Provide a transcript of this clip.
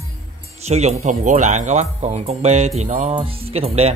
Sử dụng thùng gỗ lạng các bác, còn con B thì nó cái thùng đen.